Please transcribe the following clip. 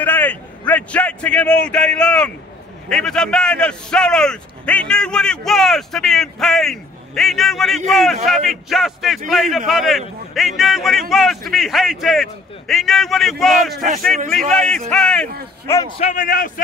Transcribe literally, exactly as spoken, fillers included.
Today, rejecting him all day long. He was a man of sorrows. He knew what it was to be in pain. He knew what it was to have injustice played upon him. He knew what it was to be hated. He knew what it was to simply lay his hand on someone else's.